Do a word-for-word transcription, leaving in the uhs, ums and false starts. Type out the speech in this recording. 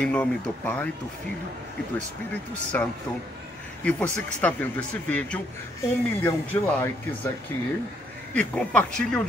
Em nome do Pai, do Filho e do Espírito Santo. E você que está vendo esse vídeo, um milhão de likes aqui. E compartilhe o